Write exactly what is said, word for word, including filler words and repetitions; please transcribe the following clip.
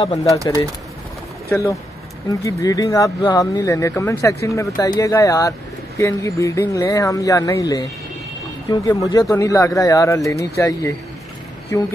बंदा करे। चलो इनकी ब्रीडिंग आप हम नहीं लेने, कमेंट सेक्शन में बताइएगा यार कि इनकी ब्रीडिंग लें हम या नहीं लें, क्योंकि मुझे तो नहीं लग रहा यार लेनी चाहिए, क्योंकि।